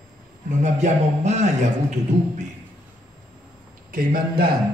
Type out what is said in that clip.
Non abbiamo mai avuto dubbi che i mandanti